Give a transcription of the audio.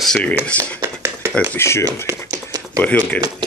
Serious as he should, but he'll get it.